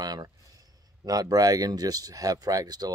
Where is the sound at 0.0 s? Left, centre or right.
Right.